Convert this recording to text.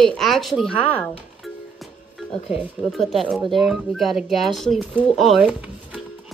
Wait, actually, how? Okay, we'll put that over there. We got a Gastly full art.